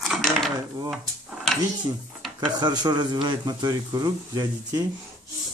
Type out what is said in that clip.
Давай, о. Видите, как хорошо развивает моторику рук для детей.